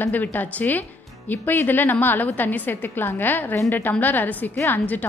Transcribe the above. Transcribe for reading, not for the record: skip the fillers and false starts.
கலந்து விட்டாச்சு. இப்போ இதில் நம்ம அளவு தண்ணி சேர்த்துக்கலாங்க. 2 டம்ளர் அரிசிக்கு 5